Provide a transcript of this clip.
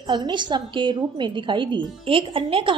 अग्निस्तंभ के रूप में दिखाई दिए। एक अन्य।